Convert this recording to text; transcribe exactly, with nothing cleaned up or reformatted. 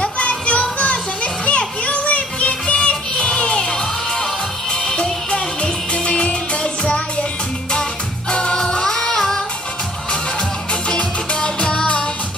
Давайте умножим и смех, и улыбки, и песни! Только вместе мы большая сила. О-о-о. Вода.